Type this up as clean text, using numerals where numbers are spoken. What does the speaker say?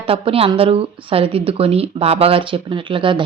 తప్పుని అందరూ సరిదిద్దుకొని బాబాగారు చెప్పినట్లుగా.